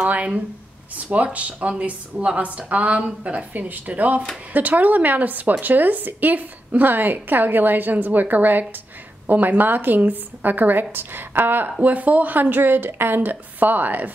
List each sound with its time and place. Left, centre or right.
0.0 s a woman's voice: right
11.8 s a woman's voice: right